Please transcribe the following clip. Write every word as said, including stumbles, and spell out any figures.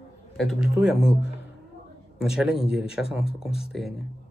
Эту плиту я мыл в начале недели, сейчас она в таком состоянии.